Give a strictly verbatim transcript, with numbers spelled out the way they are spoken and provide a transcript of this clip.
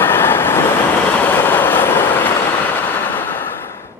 (no speech)